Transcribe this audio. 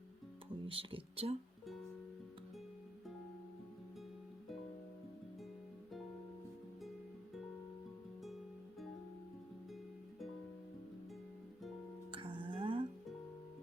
보이시겠죠? 가.